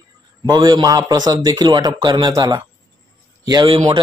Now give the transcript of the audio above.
भव्य महाप्रसाद देखील वाटप करण्यात आला. यावेळी मोठ्या